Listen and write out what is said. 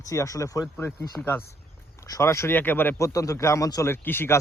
আসলে ফরিদপুরের কৃষিকাজ সরাসরি একেবারে প্রত্যন্ত গ্রাম অঞ্চলের কৃষিকাজ।